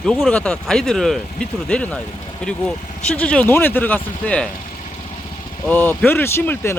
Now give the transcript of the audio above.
요거를 갖다가 가이드를 밑으로 내려놔야 됩니다. 그리고 실질적으로 논에 들어갔을 때 벼를 심을 때는.